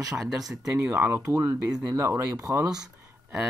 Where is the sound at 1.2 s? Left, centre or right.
Right.